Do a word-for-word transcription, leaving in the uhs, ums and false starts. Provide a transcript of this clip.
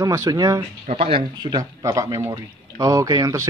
Maksudnya Bapak yang sudah Bapak memori. Oh, oke, yang tersimpan.